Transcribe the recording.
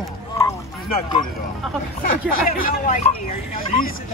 She's not good at all. You have no idea. You know, She's